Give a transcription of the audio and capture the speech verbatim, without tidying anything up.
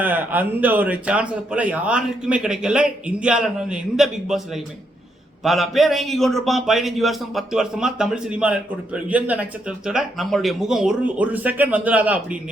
அந்த ஒரு சான்ஸ் போல யாருக்குமே கிடைக்கல இந்தியாவில் நடந்த எந்த பிக் பாஸ்லையுமே. பல பேர் ஏங்கி கொண்டிருப்பான் பதினஞ்சு வருஷம் பத்து வருஷமா தமிழ் சினிமாவில் இருக்க ஒரு உயர்ந்த நட்சத்திரத்தோட நம்மளுடைய முகம் ஒரு ஒரு செகண்ட் வந்துடாதா அப்படின்னு.